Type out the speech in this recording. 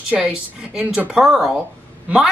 Chase into Pearl. My